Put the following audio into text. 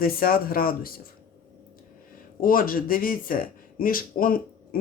Градусів. Отже, дивіться, між